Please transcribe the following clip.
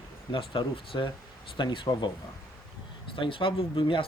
Na starówce Stanisławowa. Stanisławów był miastem.